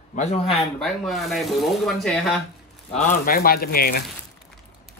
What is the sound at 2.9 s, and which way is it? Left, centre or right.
Speech, left.